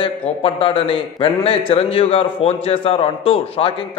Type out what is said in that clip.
కోప్పడ్డాడని వెంటనే చిరంజీవి గారు ఫోన్ చేశారు అంటూ షాకింగ్.